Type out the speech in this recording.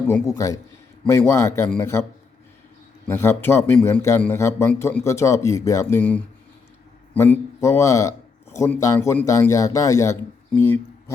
หลวงปู่ไข่ไม่ว่ากันนะครับ ชอบไม่เหมือนกันนะครับ บางท่านก็ชอบอีกแบบหนึ่ง มันเพราะว่าคนต่างคนต่างอยากได้อยากมี